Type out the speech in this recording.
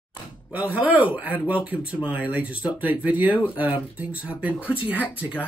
Well, hello and welcome to my latest update video. Things have been pretty hectic, I